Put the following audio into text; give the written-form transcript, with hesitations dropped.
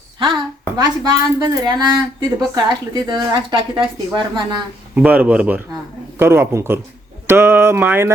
हा, अशी बांध बजऱ्या ना, तिथं बकळ असलं तिथं अशी टाकीत असते वरमाना. बर बर बर. हा. करू आपण, करू. तर मायना.